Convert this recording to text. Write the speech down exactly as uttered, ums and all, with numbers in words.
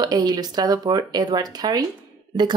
E ilustrado por Edward Carey. The